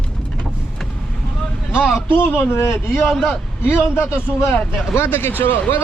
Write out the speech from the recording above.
No, tu non vedi, io andato su verde. Guarda che ce l'ho, guarda.